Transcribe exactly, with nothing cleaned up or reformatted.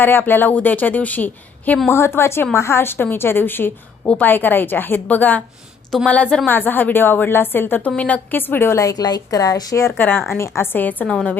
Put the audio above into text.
आपल्याला उद्याच्या दिवशी हे महत्त्वाचे महाअष्टमीच्या दिवशी उपाय करायचे आहेत. बघा, तुम्हाला जर माझा हा व्हिडिओ आवडला असेल तर तुम्ही नक्कीच व्हिडिओला एक लाईक करा, शेअर करा आणि असेच नवनवीन.